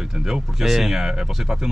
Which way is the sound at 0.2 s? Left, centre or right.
Centre.